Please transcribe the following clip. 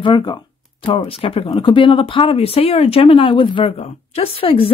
Virgo, Taurus, Capricorn. It could be another part of you. Say you're a Gemini with Virgo. Just for example.